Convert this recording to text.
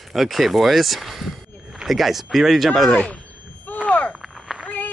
Okay, boys. Hey, guys, be ready to jump out of the way. 4, 3.